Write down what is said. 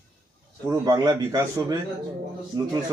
পুরো বাংলা বিকাশ হবে, নতুন।